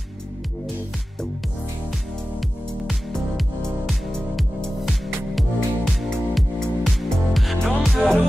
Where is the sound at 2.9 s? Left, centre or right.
Centre.